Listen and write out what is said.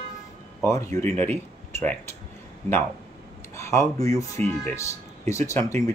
or urinary tract. Now, how do you feel this? Is it something which